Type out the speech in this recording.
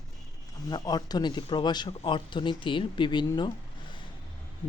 আমরা অর্থনীতি, প্রভাষক অর্থনীতির বিভিন্ন।